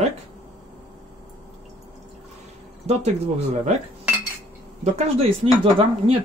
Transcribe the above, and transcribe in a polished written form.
Do tych dwóch zlewek. Do każdej z nich dodam nie